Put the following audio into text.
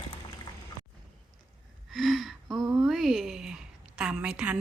โอ้ย ตามไม่ทัน